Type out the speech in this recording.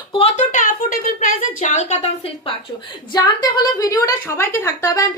কতটা অ্যাফোর্ডেবল প্রাইসে জাল কাতান সিল্ক পাচ্ছ জানতে হলে ভিডিওটা সবাইকে থাকতে হবে।